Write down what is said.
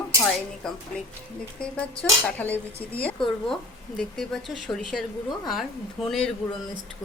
হয়নি কমপ্লিট। দেখতেই পাচ্ছ কাঁঠালের বিচি দিয়ে করব। দেখতেই পাচ্ছ সরিষার গুঁড়ো আর ধনের গুঁড়ো মিক্সড।